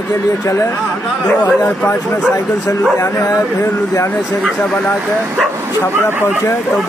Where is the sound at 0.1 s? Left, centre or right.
Left.